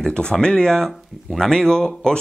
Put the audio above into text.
De tu familia, un amigo o